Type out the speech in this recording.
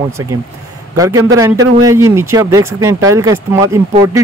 पहुंच सकें। घर के अंदर एंटर हुए हैं जी, नीचे आप देख सकते हैं टाइल का इस्तेमाल, इंपोर्टेड।